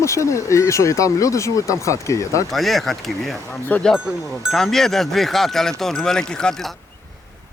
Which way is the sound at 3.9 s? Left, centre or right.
Centre.